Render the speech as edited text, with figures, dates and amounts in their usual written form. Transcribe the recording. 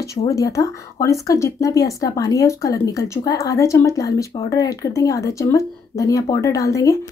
छोड़ दिया था और इसका जितना भी एक्स्ट्रा पानी है उसका अलग निकल चुका है। आधा चम्मच लाल मिर्च पाउडर ऐड कर देंगे, आधा चम्मच धनिया पाउडर डाल देंगे।